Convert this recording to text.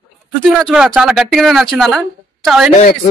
పృథ్వీరాజ్ కూడా చాలా గట్టిగానే నచ్చింది అన్న.